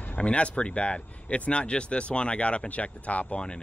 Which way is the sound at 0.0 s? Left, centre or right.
Left.